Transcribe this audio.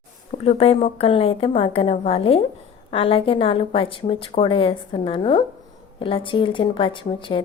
ఉల్లిపాయ ముక్కలను అయితే మగ్గనివ్వాలి. అలాగే 4 పచ్చిమిర్చి కూడా వేస్తున్నాను. ఇలా చీల్చిన పచ్చిమిర్చి.